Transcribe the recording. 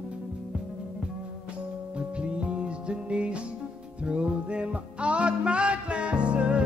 But please, Denise, throw them out my glasses.